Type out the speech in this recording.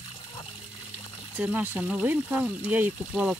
Це наша новинка. Я її купувала в